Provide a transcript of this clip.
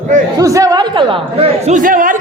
చూసేవారికల్లా చూసేవారి.